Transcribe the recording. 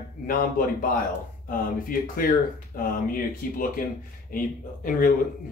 Non-bloody bile. If you get clear, you need to keep looking, and in real.